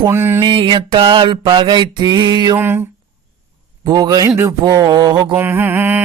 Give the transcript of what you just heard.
புண்ணியத்தால் பகை தீயும் புகைந்து போகும்.